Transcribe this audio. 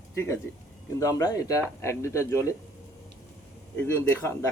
ঠিক আছে। কিন্তু আমরা এটা 1 লিটার জলে এই দেখা।